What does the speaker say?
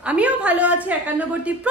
আমিও ভালো আছি। একান্নবর্তী।